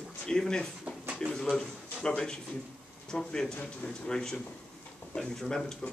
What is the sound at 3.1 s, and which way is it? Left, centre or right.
Speech, centre.